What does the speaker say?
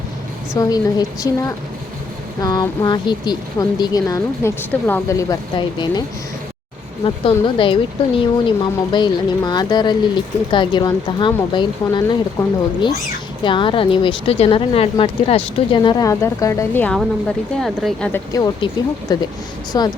So ಇನ್ನು ಹೆಚ್ಚಿನ ಮಾಹಿತಿಯೊಂದಿಗೆ ನಾನು ನೆಕ್ಸ್ಟ್ ವ್ಲಾಗಲ್ಲಿ ಬರ್ತಾ ಇದ್ದೇನೆ. ಮತ್ತೊಂದು, ದಯವಿಟ್ಟು ನೀವು ನಿಮ್ಮ ಮೊಬೈಲ್, ನಿಮ್ಮ ಆಧಾರಲ್ಲಿ ಲಿಂಕ್ ಆಗಿರುವಂತಹ ಮೊಬೈಲ್ ಫೋನನ್ನು ಹಿಡ್ಕೊಂಡು ಹೋಗಿ. ನೀವು ಎಷ್ಟು ಜನರನ್ನು ಆ್ಯಡ್ ಮಾಡ್ತೀರಾ, ಅಷ್ಟು ಜನರ ಆಧಾರ್ ಕಾರ್ಡಲ್ಲಿ ಯಾವ ನಂಬರ್ ಇದೆ ಅದಕ್ಕೆ OTP ಹೋಗ್ತದೆ. ಸೊ ಅದು.